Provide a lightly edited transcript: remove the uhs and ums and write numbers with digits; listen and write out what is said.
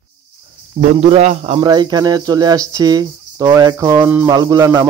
বন্ধুরা, আমরা এখানে চলে আসছি। তো এখন মালগুলা নামা।